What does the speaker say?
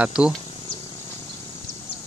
1.